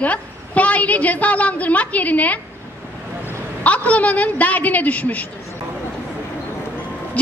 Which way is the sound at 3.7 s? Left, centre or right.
Left.